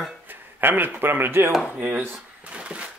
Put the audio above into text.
What I'm going to do is